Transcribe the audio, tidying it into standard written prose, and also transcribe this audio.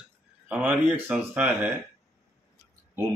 हमारी एक संस्था है।